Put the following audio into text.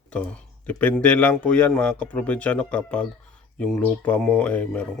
Ito. Depende lang po yan mga kaprobinsyano kapag yung lupa mo ay merong